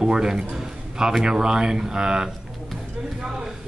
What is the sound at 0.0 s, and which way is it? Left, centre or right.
A man's voice, centre.